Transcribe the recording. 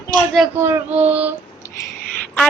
মজা করব। আর।